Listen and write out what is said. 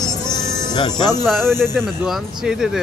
Derken Vallahi öyle deme Doğan. Şeyde de.